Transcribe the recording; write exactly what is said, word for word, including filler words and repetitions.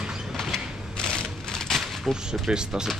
Pussi pistasi.